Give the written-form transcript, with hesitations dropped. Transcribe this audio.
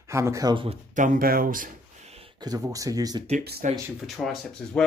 Hammer curls with dumbbells. Could have also used the dip station for triceps as well.